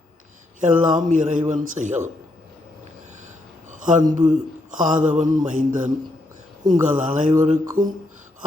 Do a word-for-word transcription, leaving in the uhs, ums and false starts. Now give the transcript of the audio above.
எல்லாம் இறைவன் செயல். அன்பு ஆதவன் மைந்தன் உங்கள் அனைவருக்கும்.